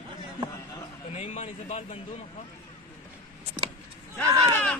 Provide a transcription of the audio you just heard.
په نعیم باندې زه بال بندوم. ښه.